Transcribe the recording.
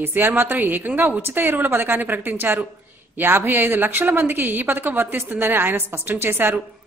కేసీఆర్ మాత్రం ఏకంగా ఉచిత ఎరువుల పథకాన్ని ప్రకటించారు. 55 లక్షల మందికి ఈ పథకం వర్తిస్తుందని ఆయన స్పష్టం చేశారు.